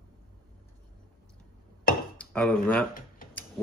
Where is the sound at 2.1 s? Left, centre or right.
Centre.